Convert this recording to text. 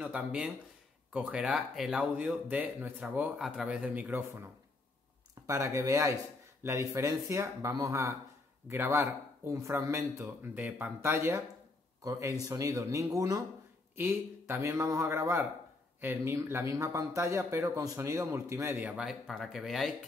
También cogerá el audio de nuestra voz a través del micrófono. Para que veáis la diferencia, vamos a grabar un fragmento de pantalla en sonido ninguno y también vamos a grabar la misma pantalla pero con sonido multimedia, para que veáis.